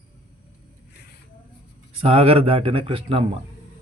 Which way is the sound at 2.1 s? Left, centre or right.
Right.